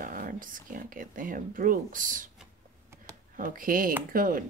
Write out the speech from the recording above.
क्या कहते हैं, brooks. Okay, good.